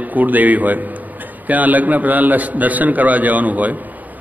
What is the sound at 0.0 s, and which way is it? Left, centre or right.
A man's voice, right.